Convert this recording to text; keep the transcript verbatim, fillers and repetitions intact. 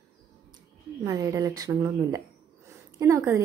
മഴയുടെ ലക്ഷണങ്ങളൊന്നുമില്ല. ഇനി നമുക്കതിലേക്ക്.